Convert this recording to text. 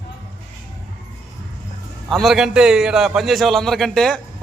అందరికంటే ఇక్కడ పనిచేసే వాళ్ళందరికంటే.